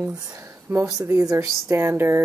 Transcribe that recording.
Most of these are standard.